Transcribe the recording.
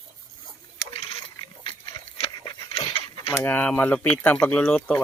Mga malupitang pagluluto.